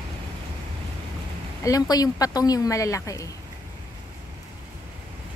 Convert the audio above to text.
Alam ko yung patong yung malalaki eh.